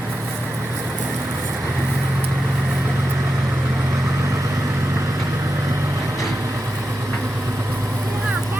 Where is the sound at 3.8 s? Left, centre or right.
Right.